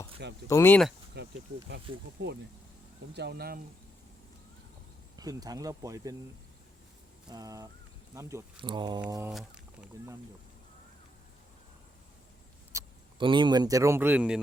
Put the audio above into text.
ครับ ตรงนี้นะ ครับจะปลูกผักปลูกข้าวโพดเนี่ยผมจะเอาน้ำขึ้นถังแล้วปล่อยเป็นน้ำหยด อ๋อ ปล่อยเป็นน้ำหยด ตรงนี้เหมือนจะร่มรื่นดี